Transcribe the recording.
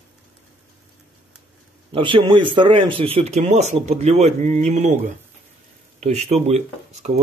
Вообще мы стараемся все-таки масло подливать немного. То есть, чтобы сковородка.